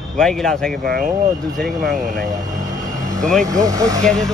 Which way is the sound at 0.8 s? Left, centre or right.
Right.